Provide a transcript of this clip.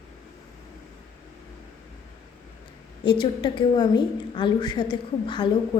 এঁচোড়টাকেও আমি আলুর সাথে খুব ভালো করে।